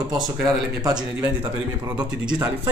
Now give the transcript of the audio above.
posso creare le mie pagine di vendita per i miei prodotti digitali? Fai